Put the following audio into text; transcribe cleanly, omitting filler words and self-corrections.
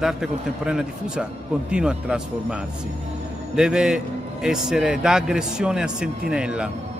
D'arte contemporanea diffusa continua a trasformarsi, deve essere da aggressione a sentinella.